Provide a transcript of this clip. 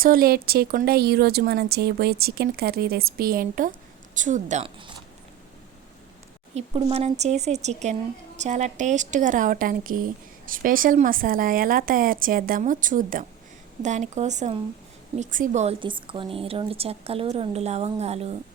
So late చేయకుండా ఈరోజు మనం చేయబోయే chicken curry recipe ఏంటో చూద్దాం. ఇప్పుడు మనం చేసే చికెన్ చాలా టేస్ట్గా రావటానికి స్పెషల్ మసాలా ఎలా తయారు చేద్దామో చూద్దాం. దానికోసం మిక్సీ బౌల్ తీసుకొని 2 చెక్కలు, 2 లవంగాలు.